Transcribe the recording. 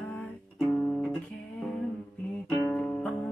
I can't be the